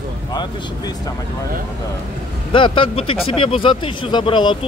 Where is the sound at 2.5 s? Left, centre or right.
Left.